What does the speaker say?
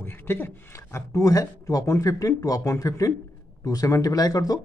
ठीक है। अब 2 है, 2/15, 2/15, 2 से मल्टीप्लाई कर दो।